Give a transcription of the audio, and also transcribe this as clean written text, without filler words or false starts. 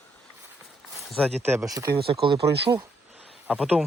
Ззаді тебе, що ти оце коли пройшов, а потім.